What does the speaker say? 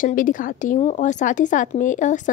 भी दिखाती हूँ और साथ ही साथ में।